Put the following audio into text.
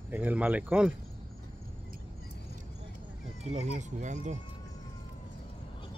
En el malecón. Aquí los niños jugando.